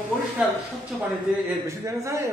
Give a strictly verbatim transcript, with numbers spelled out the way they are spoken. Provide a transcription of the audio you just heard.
পরিষ্কার স্বচ্ছ পানিতে এর বেশি দেখা যায়।